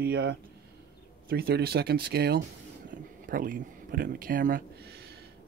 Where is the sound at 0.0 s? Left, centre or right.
Right.